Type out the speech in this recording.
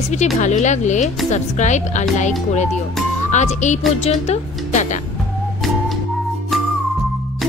রেসিপিটি ভালো লাগলে সাবস্ক্রাইব আর লাইক করে দিও। আজ এই পর্যন্ত, টাটা।